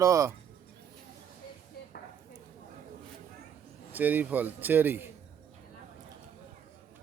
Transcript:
Cherry fall, cherry.